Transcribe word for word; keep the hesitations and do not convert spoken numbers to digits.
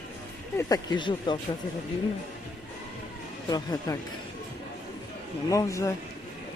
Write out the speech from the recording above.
I taki rzut oka zrobimy. Trochę tak na morze.